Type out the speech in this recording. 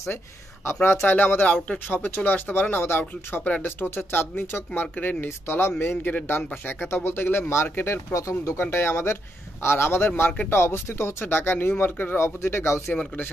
আছে। আপনারা চাইলে আমাদের আউটলেট শপে চলে আসতে পারেন। আমাদের আউটলেট শপের অ্যাড্রেসটা হচ্ছে চাঁদনি চক মার্কেটের নিচতলা, মেইন গেটের ডান পাশে। এক কথা বলতে গেলে মার্কেটের প্রথম দোকানটাই আমাদের। আর আমাদের মার্কেটটা অবস্থিত হচ্ছে ঢাকা নিউ মার্কেটের অপোজিটে গাউসিয়া মার্কেটের।